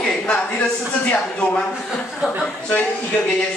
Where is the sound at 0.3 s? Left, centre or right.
Left.